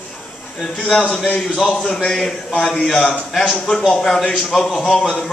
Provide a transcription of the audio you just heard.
And in 2008, he was also named by the National Football Foundation of Oklahoma the